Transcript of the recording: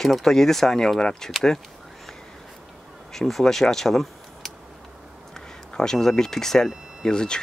2.7 saniye olarak çıktı. Şimdi flash'ı açalım. Karşımıza bir piksel yazı çıkıyor.